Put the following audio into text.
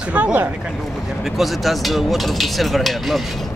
Color? Because it has the water of the silver here, look.